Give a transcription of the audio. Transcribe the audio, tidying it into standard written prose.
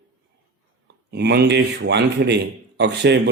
Mangesh Wankhede, Akshay.